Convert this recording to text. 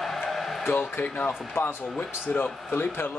Goal kick now for Basel, whips it up. Felipe.